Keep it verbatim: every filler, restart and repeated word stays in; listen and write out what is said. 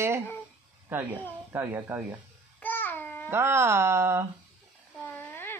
कहाँ गया कहाँ गया कहाँ गया कहाँ?